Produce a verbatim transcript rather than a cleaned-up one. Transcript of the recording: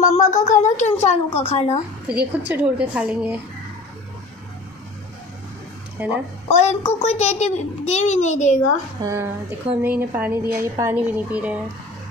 मम्मा का खाना कि इंसानों का खाना? फिर ये खुद से ढूंढ के खा लेंगे, है ना? और इनको कोई दे दे, दे भी नहीं देगा। हाँ देखो, हमने इन्हें पानी दिया, ये पानी भी नहीं पी रहे हैं।